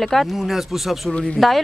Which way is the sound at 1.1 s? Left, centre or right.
Left.